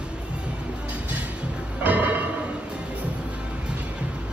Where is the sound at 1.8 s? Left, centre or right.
Right.